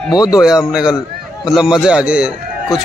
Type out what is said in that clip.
बहुत धोया हमने कल, मतलब मजे आ गए कुछ।